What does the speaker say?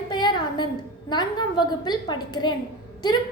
பெயர் ஆனந்த். 4ஆம் வகுப்பில் படிக்கிறேன்.